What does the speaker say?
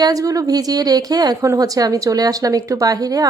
পেঁয়াজগুলো ভিজিয়ে রেখে এখন হচ্ছে আমি চলে আসলাম একটু বাহিরে।